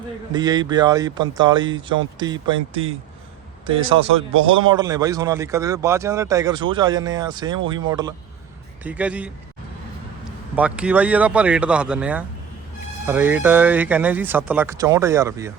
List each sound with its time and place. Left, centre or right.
0.3 s speech: centre
3.8 s speech: right
4.4 s speech: centre
10.5 s speech: centre